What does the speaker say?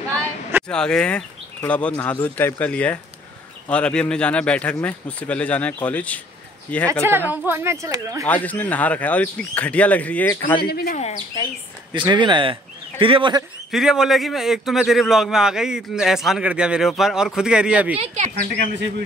से आ गए हैं, थोड़ा बहुत नहा धो टाइप का लिया है और अभी हमने जाना है बैठक में, उससे पहले जाना है कॉलेज। ये है कल्पना। अच्छा लग रहा हूँ, फोन में अच्छा लग रहा हूँ। आज इसने नहा रखा है और इतनी घटिया लग रही है खाली। मैंने भी नहाया है, guys। इसने भी नहाया है। फिर ये बोले कि मैं एक तो मैं तेरे ब्लॉग में आ गई, इतना एहसान कर दिया मेरे ऊपर, और खुद कह रही है अभी। ये क्या? फ्रंट कैमरे से भी।